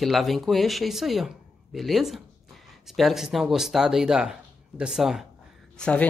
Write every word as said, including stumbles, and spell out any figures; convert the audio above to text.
Aquele lá vem com eixo, é isso aí, ó. Beleza? Espero que vocês tenham gostado aí da, dessa, essa aventura.